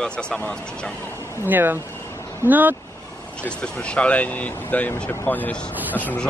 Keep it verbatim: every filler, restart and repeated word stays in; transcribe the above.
Sytuacja sama nas przyciągnie? Nie wiem. No. Czy jesteśmy szaleni i dajemy się ponieść naszym.